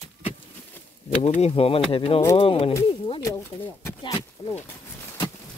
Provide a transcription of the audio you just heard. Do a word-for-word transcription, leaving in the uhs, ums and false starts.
เดี๋ยวบ่มีหัวมันแท้พี่น้องมันนี่ มีหัวเดียวก็แล้วจ้าโลด